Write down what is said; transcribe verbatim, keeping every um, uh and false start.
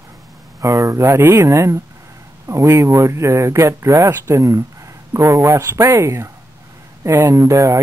Or that evening, we would uh, get dressed and go to West Bay. And uh,